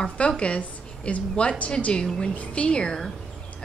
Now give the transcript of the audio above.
Our focus is what to do when fear